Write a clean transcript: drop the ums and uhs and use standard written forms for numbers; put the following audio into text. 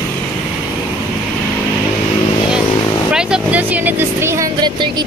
Ayan. Price of this unit is 330.